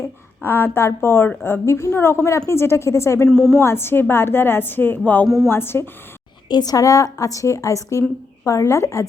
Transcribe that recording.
তারপর বিভিন্ন রকমের আপনি যেটা খেতে চাইবেন, মোমো আছে, বার্গার আছে, ওয়াও মোমো আছে। এছাড়া আছে ice cream parlour.